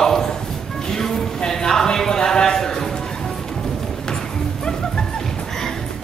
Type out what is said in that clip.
You cannot wait for that restroom.